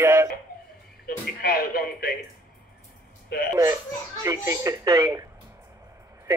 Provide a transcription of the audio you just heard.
Obviously power's on thing. But GP15.